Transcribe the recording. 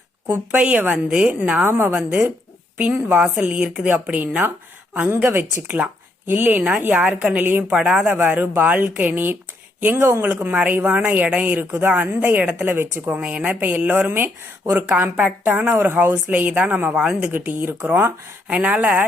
குப்பையை வந்து நாம் வந்து பின் வாசல் இருக்குது அப்படின்னா அங்கே வச்சுக்கலாம். இல்லைன்னா யார் கண்ணிலையும் படாதவாறு பால்கனி எங்கே உங்களுக்கு மறைவான இடம் இருக்குதோ அந்த இடத்துல வச்சுக்கோங்க. ஏன்னா இப்போ எல்லோருமே ஒரு காம்பேக்டான ஒரு ஹவுஸ்லேயே தான் நம்ம வாழ்ந்துக்கிட்டு இருக்கிறோம். அதனால்.